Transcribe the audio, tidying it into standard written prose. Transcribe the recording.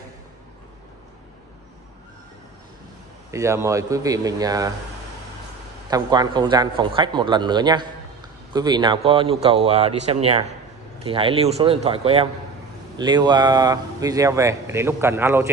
Bây giờ mời quý vị mình tham quan không gian phòng khách một lần nữa nhé. Quý vị nào có nhu cầu đi xem nhà thì hãy lưu số điện thoại của em, lưu video về để lúc cần alo cho.